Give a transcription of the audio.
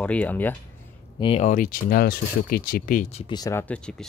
Ori ya Om ya. Ini original Suzuki GP, GP100, GP.